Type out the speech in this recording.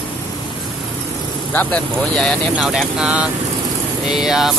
Ráp lên bộ như vậy anh em nào đặt thì.